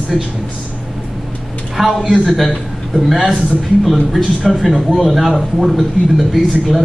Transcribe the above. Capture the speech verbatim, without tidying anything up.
Constituents? How is it that the masses of people in the richest country in the world are not afforded with even the basic level?